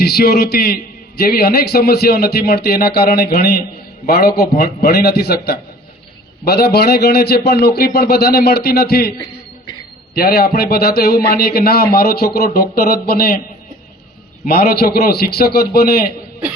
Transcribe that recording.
શિષ્યવૃત્તિ જેવી અનેક સમસ્યાઓ નથી મળતી. એના કારણે ઘણી બાળકો ભણી નથી શકતા. બધા ભણે ગણે છે પણ નોકરી પણ બધાને મળતી નથી. ત્યારે આપણે બધા તો એવું માનીએ કે ના, મારો છોકરો ડોક્ટર જ બને, મારો છોકરો શિક્ષક જ બને.